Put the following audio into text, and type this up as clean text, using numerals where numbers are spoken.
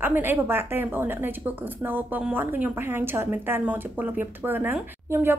អត់មានអីពិបាកទេបងប្អូនអ្នកគ្នា។ ចំពោះគ្រឿងស្នូលពងមាន់គឺខ្ញុំបង្ហាញច្រើនមែនតើហ្មងចំពោះរបៀបធ្វើហ្នឹងខ្ញុំយក។